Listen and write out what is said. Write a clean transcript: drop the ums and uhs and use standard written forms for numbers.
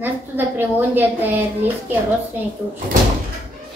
Нас туда приводят близкие родственники учителя.